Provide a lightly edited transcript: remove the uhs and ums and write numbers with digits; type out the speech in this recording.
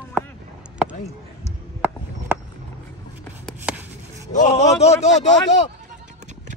नहीं। दो दो दो दो दो दो।